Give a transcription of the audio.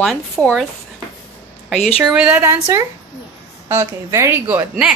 1/4. Are you sure with that answer? Yes. Okay, very good. Next.